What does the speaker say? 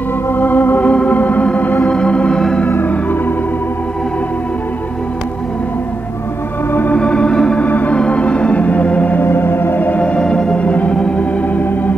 (no speech)